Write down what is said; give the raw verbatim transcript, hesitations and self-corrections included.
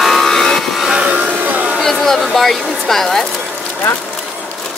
Who doesn't love a bar you can smile at? Yeah.